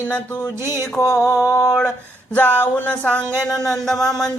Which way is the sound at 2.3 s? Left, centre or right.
Left.